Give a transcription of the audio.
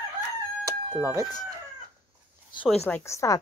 I love it. So it's like start.